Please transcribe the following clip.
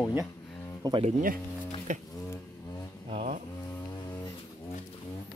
Ngồi nhé, không phải đứng nhé. Đó.